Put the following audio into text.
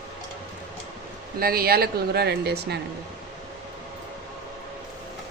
అలాగే యాలకులు కూడా 2 వేసినానండి.